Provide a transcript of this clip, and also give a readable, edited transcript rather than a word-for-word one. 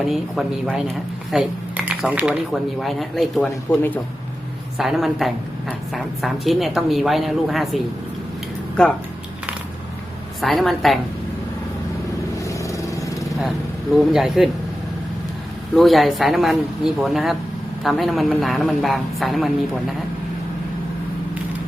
นี้ควรมีไว้นะฮะไอ้สองตัวนี้ควรมีไว้นะฮะและอีกตัวหนึ่งพูดไม่จบ สายน้ำมันแต่งอ่ะสามชิ้นเนี่ยต้องมีไว้นะลูก54ก็ สายน้ำมันแต่ง รูมันใหญ่ขึ้น รูใหญ่สายน้ำมันมีผลนะครับทำให้น้ำมันมันหนาน้ำมันบาง สายน้ำมันมีผลนะฮะ